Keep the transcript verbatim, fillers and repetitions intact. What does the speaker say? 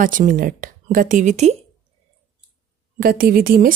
पाँच मिनट। गतिविधि गतिविधि में।